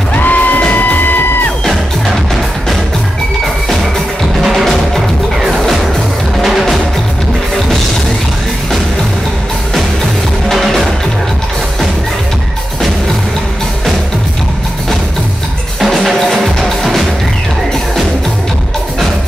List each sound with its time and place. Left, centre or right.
0.1 s music: left
4.4 s music: centre
15.8 s music: centre